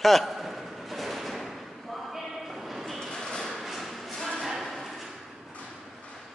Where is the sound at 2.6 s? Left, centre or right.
Centre.